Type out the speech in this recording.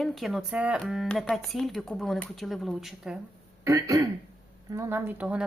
Ну, це не та ціль, в яку би вони хотіли влучити. Ну, нам від того не